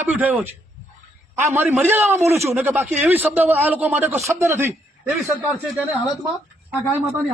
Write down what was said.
ઉઠાવ્યો છે. આ મારી મર્યાદામાં બોલું છું ને કે બાકી એવી શબ્દ આ લોકો માટે કોઈ શબ્દ નથી. એવી સરકાર છે તેને હાલતમાં આ ગાય માતાની.